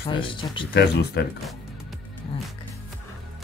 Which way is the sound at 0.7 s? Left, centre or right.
Left.